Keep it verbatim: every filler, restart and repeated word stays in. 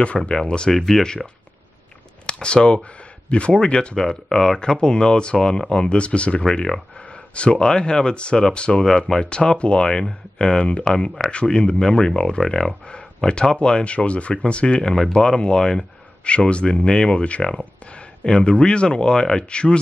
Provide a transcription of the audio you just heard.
Different band, let's say V H F. So before we get to that, a couple notes on, on this specific radio. So I have it set up so that my top line, and I'm actually in the memory mode right now, my top line shows the frequency and my bottom line shows the name of the channel. And the reason why I choose